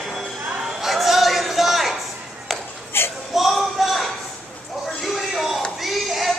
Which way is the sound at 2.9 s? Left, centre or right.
Left.